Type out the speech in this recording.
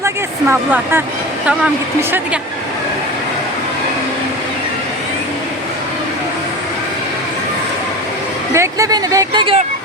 Abla geçsin abla. Heh, tamam gitmiş, hadi gel. Bekle beni, bekle gör.